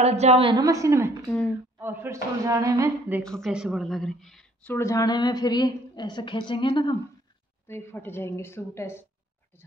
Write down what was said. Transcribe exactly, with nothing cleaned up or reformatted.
जाओ है ना मशीन में, और फिर सुलझाने में देखो कैसे बड़ा लग रहे, सुलझाने में फिर ये ऐसे खींचेंगे ना हम तो ये फट जाएंगे सूट ऐसे।